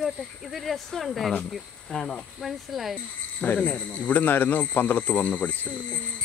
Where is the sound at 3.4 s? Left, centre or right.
Left.